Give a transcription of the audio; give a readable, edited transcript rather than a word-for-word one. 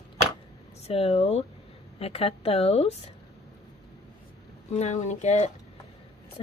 So I cut those. Now I'm going to get